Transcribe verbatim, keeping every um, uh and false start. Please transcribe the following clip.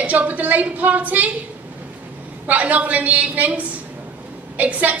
A job with the Labour Party, write a novel in the evenings, accept.